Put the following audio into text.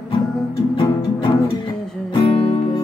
(no speech)